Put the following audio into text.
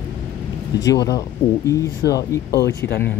以及我的51421227单。